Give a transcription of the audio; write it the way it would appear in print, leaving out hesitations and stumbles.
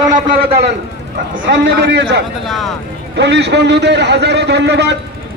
আপনারা দাঁড়ান, সামনে বেরিয়ে যান। পুলিশ বন্ধুদের হাজারো ধন্যবাদ।